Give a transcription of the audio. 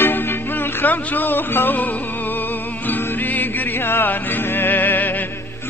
من خەم تۆ هەوری گریانێ.